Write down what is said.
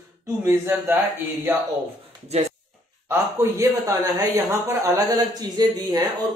To measure the area of. जैसे आपको ये बताना है, यहां पर अलग अलग चीजें दी हैं और।